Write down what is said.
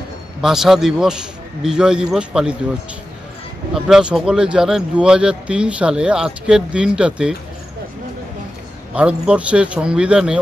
ভাষা দিবস, বিজয় দিবস পালিত হচ্ছে। আপনারা সকলে জানেন 2003 সালে আজকের দিনটাতে ভারতবর্ষের সংবিধানে।